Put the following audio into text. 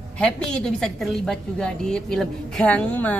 Happy itu bisa terlibat juga di film Kang.